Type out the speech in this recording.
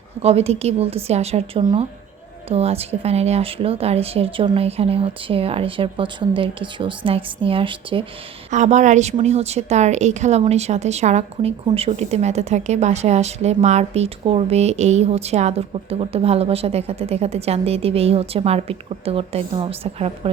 কবে থেকেই বলতেছি আসার জন্য, তো আজকে ফাইনালি আসলো। তো আরিশের জন্য এখানে হচ্ছে আরিশের পছন্দের কিছু স্ন্যাক্স নিয়ে আসছে। আবার আরিশমণি হচ্ছে তার এই খালামণির সাথে সারাক্ষণই খুনসুটিতে মেতে থাকে। বাসায় আসলে মারপিট করবে, এই হচ্ছে আদর করতে করতে ভালোবাসা দেখাতে দেখাতে জান দিয়ে দিবে, এই হচ্ছে মারপিট করতে করতে একদম অবস্থা খারাপ করে।